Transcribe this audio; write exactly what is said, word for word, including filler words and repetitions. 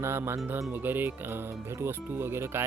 मानधन वगैरे, अ, भेटवस्तू वगैरे काय.